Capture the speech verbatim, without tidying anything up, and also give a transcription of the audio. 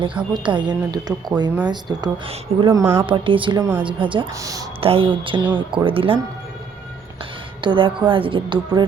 খাবো, তাই জন্য দুটো কই মাছ, দুটো এগুলো মা পাঠিয়েছিল মাছ ভাজা, তাই ওর জন্য করে দিলাম। তো দেখো আজকে দুপুরের।